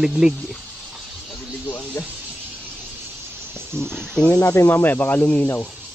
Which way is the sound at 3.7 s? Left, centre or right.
Centre.